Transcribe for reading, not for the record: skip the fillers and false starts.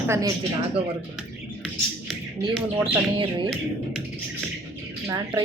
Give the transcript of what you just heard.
ತಾನೇ ಇರ್ತೀನಿ ಆಗೋವರೆಗೂ. ನೀವು ನೋಡ್ತಾನೇ ಇರ್ರಿ. ನಾನು ಟ್ರೈ.